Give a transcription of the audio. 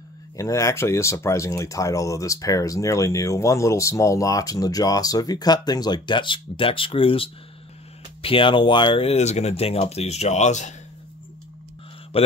And it actually is surprisingly tight, although this pair is nearly new. One little small notch in the jaw, so if you cut things like deck screws, piano wire, it is going to ding up these jaws. But